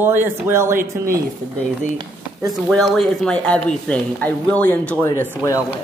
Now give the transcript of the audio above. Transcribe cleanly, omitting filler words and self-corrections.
Is really to me, said Daisy. This really is my everything. I really enjoy this really.